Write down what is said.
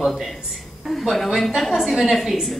Potencia. Bueno, ventajas y beneficios.